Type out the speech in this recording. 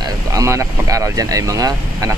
Ang mga nakapag-aral dyan ay mga anak.